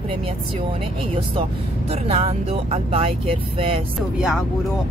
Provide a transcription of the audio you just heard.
Premiazione e io sto tornando al Bikerfest. Vi auguro